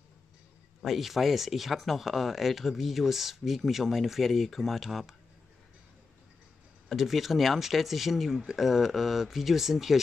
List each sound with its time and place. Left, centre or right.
0.8 s speech: centre
6.9 s speech: centre